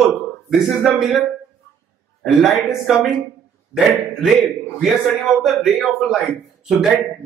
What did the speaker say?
This is the mirror and light is coming. That ray, we are studying about the ray of a light. So that